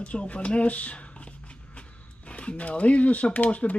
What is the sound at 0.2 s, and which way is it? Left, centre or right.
Speech, left.